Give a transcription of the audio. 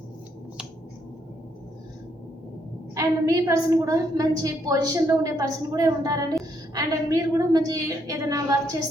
And me person కూడా మంచి పొజిషన్లో ఉండే పర్సన్ కూడా ఉంటారండి. అండ్ మీరు కూడా మంచి ఏదైనా వర్క్ చేస్తే.